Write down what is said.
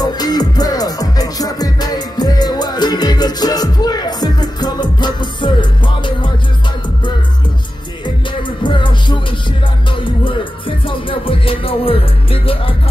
E pearl. Ain't trapping, ain't dead. Why these niggas just clear? Sipping color purple syrup. Ballin' hard just like the bird. And Larry Bird, I'm shooting shit I know you heard. 10 toes never in no hurt. Nigga, I